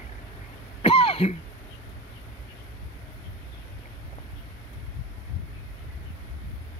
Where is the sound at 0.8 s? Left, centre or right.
Left.